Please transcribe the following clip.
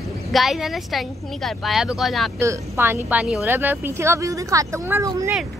Guys मैंने stunt नहीं कर पाया because यहाँ पे पानी पानी हो रहा है। मैं पीछे का व्यू दिखाता हूँ ना 2 मिनट।